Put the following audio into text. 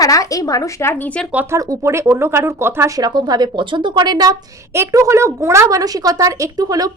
এই মানুষটা নিজের কথার উপরে অন্য কারোর কথা সেরকম ভাবে পছন্দ করেন না। একটু হলেও গোঁড়া মানসিকতার, একটু হলেও।